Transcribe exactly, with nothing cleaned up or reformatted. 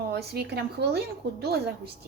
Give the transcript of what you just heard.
Свій крем хвилинку до загустіння.